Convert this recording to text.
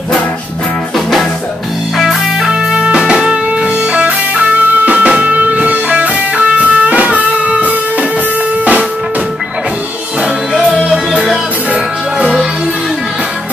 Back to myself. Some girls you got naturally.